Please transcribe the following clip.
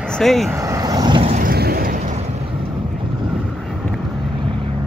Sim.